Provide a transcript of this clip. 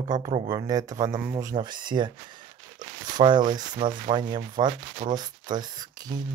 Попробуем. Для этого нам нужно все файлы с названием WAD просто скинуть.